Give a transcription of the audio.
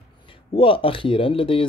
وأخيرا لدي.